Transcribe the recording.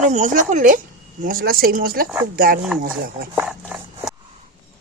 মশলা করলে মশলা, সেই মশলা খুব দারুণ মশলা হয়।